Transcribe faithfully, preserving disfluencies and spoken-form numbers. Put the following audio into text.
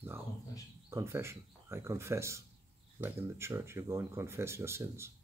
Now. Confession. Confession. I confess. Like in the church, you go and confess your sins.